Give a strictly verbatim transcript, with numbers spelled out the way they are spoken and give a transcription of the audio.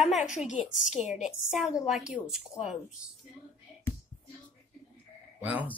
I'm actually getting scared. It sounded like it was close. Well,